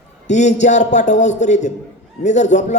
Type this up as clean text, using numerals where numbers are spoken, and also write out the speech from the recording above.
3-4 पाठ वाजता येते. मी जर झोपला.